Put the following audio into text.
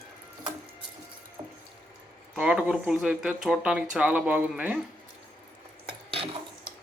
తోటకూర పులుసు అయితే చూడటానికి చాలా బాగుంది.